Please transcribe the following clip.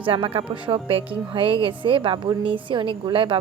জামা কাপড় সব প্যাকিং হয়ে গেছে, বাবুর নিয়েছি অনেকগুলাই।